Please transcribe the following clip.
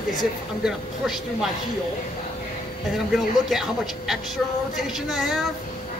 As if I'm going to push through my heel, and then I'm going to look at how much external rotation I have.